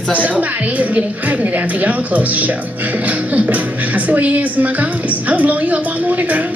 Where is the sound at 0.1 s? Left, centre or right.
Right.